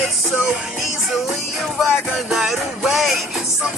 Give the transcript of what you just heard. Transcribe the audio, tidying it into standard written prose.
So easily and rock a night away.